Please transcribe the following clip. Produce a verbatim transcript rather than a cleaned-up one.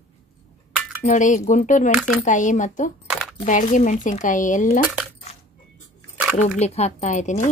ನೋಡಿ, ಗುಂಟೂರು ಮೆಣಸಿನ್ಕಾಯಿ ಮತ್ತು ಬ್ಯಾಡಗಿ ಮೆಣಸಿನ್ಕಾಯಿ ಎಲ್ಲ ರುಬ್ಲಿಕ್ಕೆ ಹಾಕ್ತಾ ಇದ್ದೀನಿ.